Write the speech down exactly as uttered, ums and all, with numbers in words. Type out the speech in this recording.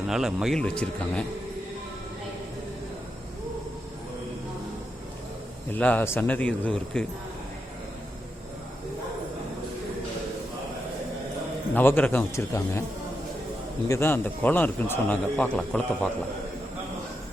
அதனால் மயில் வச்சுருக்காங்க. எல்லா சன்னதியும் இதுவும் இருக்குது. நவகிரகம் வச்சுருக்காங்க. இங்கே தான் அந்த குளம் இருக்குன்னு சொன்னாங்க. பார்க்கலாம், குளத்தை பார்க்கலாம்.